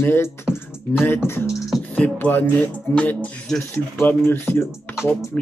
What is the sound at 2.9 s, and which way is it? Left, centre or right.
Speech, centre.